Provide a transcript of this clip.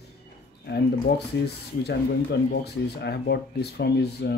And the box is which I'm going to unbox is I have bought this from is